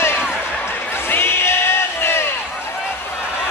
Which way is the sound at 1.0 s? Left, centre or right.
Left.